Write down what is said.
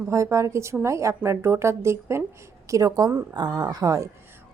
ভয় পাওয়ার কিছু নাই, আপনার ডোটা দেখবেন কীরকম হয়।